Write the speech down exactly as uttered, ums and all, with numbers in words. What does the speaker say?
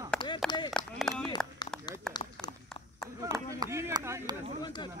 Fair play.